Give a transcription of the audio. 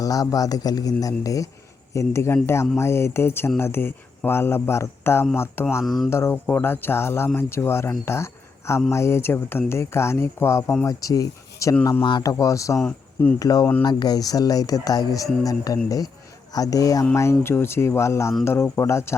బాధ కలిగిందండి. ఎందుకంటే అమ్మాయి అయితే చిన్నది, వాళ్ళ భర్త మొత్తం అందరూ కూడా చాలా మంచివారంట. అమ్మాయే చెబుతుంది. కానీ కోపం వచ్చి చిన్న మాట కోసం ఇంట్లో ఉన్న గైసలు అయితే తాగేసిందంటండి. అదే అమ్మాయిని చూసి వాళ్ళందరూ కూడా.